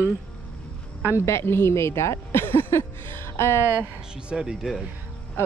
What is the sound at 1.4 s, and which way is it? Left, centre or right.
Speech, left.